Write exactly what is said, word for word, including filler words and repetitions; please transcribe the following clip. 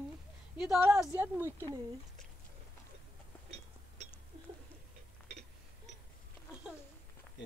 یه داره اذیت می‌کنه.